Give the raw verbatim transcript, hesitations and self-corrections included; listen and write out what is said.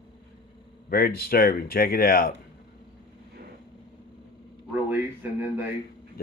Very disturbing. Check it out. Release, and then they.